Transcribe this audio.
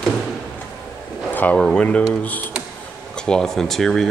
Power windows, cloth interior.